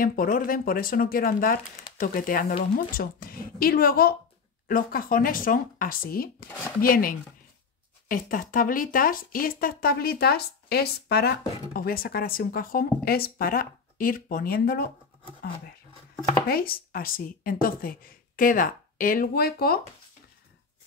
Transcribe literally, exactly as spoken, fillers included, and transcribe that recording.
Por orden, por eso no quiero andar toqueteándolos mucho. Y luego los cajones son así. Vienen estas tablitas y estas tablitas es para, os voy a sacar así un cajón, es para ir poniéndolo, a ver, ¿veis? Así. Entonces queda el hueco.